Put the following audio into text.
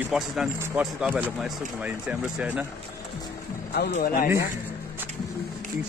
पर्सि जान्छ, पर्सि तपाईँहरूलाई म यसो घुमाइदिन्छु एम्ब्रोसिया होइन। आउनु होला। अनि।